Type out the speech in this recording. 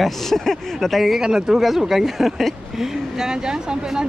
Datang ini karena tugas, bukan karena Jangan-jangan sampai nanti.